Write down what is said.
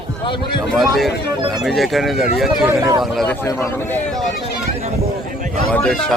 আমি যেখানে দাঁড়িয়ে আছি এখানে বাংলাদেশের মানুষ। আমাদের।